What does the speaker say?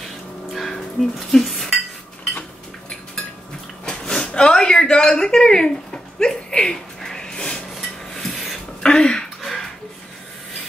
Oh, your dog. Look at her. Look at her.